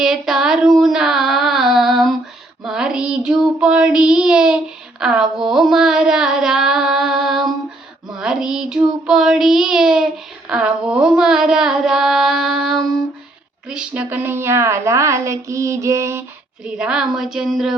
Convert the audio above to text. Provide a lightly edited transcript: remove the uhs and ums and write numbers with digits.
તારું નામ, મારી ઝૂંપડીએ આવો મારા રામ, મારી ઝૂંપડીએ આવો મારા રામ. કૃષ્ણ કનૈયા લાલ કી જય, શ્રી રામચંદ્ર.